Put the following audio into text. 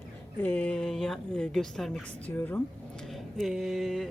Göstermek istiyorum.